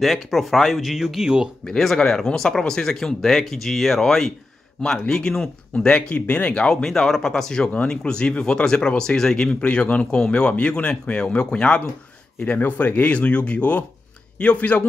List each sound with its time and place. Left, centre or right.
0.0 s speech: centre
1.7 s speech: centre
6.7 s speech: centre
12.4 s speech: left